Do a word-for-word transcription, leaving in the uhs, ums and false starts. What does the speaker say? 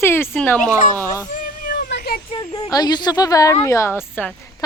Sevsin ama. Ay, Yusuf'a vermiyor Ahsen.